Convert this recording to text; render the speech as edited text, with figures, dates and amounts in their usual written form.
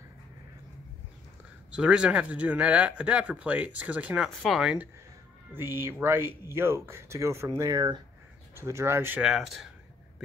So the reason I have to do an adapter plate is because I cannot find the right yoke to go from there to the drive shaft.